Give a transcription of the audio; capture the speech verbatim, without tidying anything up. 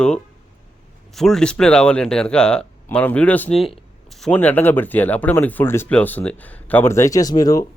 Full display రావాలి అంటే కనుక మనం వీడియోస్ని ఫోన్ని అడ్డంగా పెట్టి తీయాలి, అప్పుడే మనకి ఫుల్ డిస్ప్లే వస్తుంది. కాబట్టి దయచేసి మీరు.